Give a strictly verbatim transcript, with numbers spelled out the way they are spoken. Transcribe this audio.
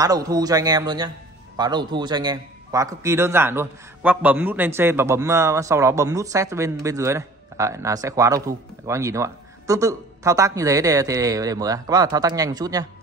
Đầu thu cho anh em luôn nhá. Khóa đầu thu cho anh em. Khóa cực kỳ đơn giản luôn. Các bác bấm nút lên trên và bấm sau đó bấm nút set bên bên dưới này. Đấy, là sẽ khóa đầu thu. Các bác nhìn đúng không ạ? Tương tự thao tác như thế để để để mở ra. Các bác thao tác nhanh một chút nhá.